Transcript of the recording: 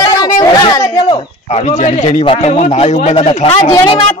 આવી જેની જેની વાતોમાં ના એવું બધા ડખલા. આ જેની વાત.